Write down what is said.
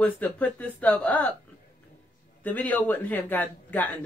Was to put this stuff up, the video wouldn't have gotten.